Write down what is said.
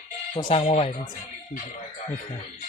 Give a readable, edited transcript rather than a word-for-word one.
บ่สั่งมาไว้จังซี่